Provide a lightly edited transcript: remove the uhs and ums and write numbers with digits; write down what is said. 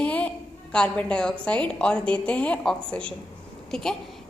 हैं carbon dioxide और देते हैं ऑक्सीजन, ठीक है।